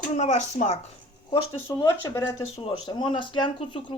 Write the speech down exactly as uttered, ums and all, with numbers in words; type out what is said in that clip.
На ваш смак. Хочете солодше, берете солодше. Можна склянку цукру.